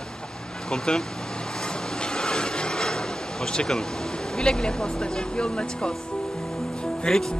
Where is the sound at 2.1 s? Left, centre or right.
Centre.